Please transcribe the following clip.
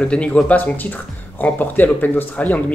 Ne dénigre pas son titre remporté à l'Open d'Australie en